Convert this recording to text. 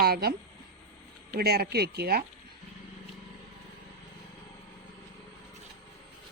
ഭാഗം ഇവിടെ ഇറക്കി വെക്കുക.